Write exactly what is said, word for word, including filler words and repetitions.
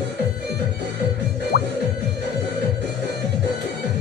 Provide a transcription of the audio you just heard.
(no speech)